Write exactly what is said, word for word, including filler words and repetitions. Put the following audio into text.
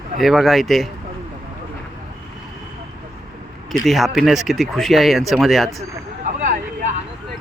हे बघा इथे किती हॅपीनेस, किती खुशी आहे यांच्यामध्ये आज.